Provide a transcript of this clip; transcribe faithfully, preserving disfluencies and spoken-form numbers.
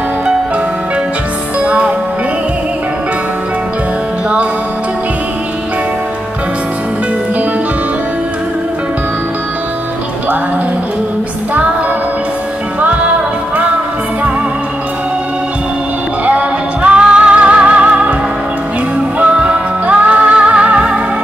Just like me, they long to be close to you. Why do stars fall from the sky every time you walk by?